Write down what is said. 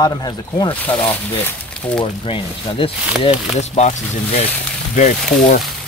Bottom has the corners cut off of it for drainage. Now this box is in very, very poor